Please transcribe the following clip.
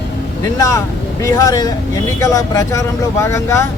నిన్న బీహార్ ఎన్నికల ప్రచారంలో భాగంగా.